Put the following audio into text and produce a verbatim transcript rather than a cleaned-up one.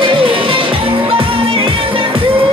(no speech)